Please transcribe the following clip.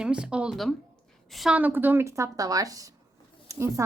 Oldum. Şu an okuduğum bir kitap da var. İnsan